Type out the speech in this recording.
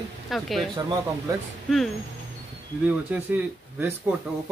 Okay. Sharma complex. ఇది వచ్చేసి waste coat.